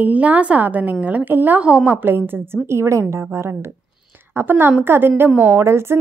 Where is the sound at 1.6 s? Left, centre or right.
Right.